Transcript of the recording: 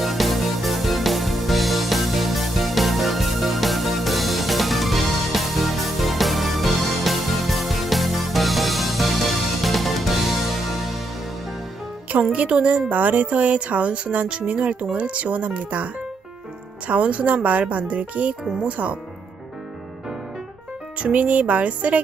경기도는 마을에서의 자원순환 주민활동을 지원합니다. 자원순환 마을 만들기 공모사업. 주민이 마을 쓰레기